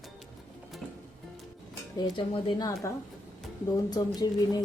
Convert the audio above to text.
याच्यामध्ये ना आता 2 चमचे विनेगर.